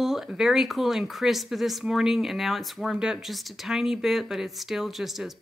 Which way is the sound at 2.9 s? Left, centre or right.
Centre.